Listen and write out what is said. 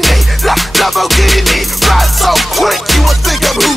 Lamborghini, ride so quick you would think I'm.